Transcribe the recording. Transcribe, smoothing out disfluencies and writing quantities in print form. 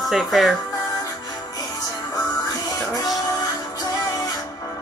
State Fair. Gosh.